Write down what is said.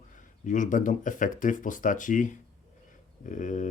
już będą efekty w postaci.